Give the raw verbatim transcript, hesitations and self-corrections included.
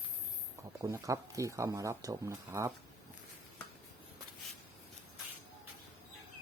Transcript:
ขอบคุณนะครับที่เข้ามารับชมนะครับ